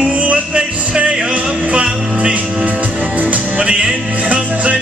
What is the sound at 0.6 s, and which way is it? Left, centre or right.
Music, right.